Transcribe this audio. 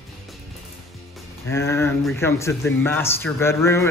And we come to the master bedroom.